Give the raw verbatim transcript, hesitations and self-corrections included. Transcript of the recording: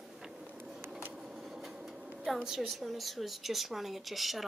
Downstairs furnace was just running, it just shut off.